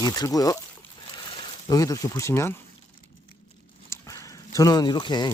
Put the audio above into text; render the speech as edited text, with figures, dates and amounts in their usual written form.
들고요. 여기도 이렇게 보시면 저는 이렇게.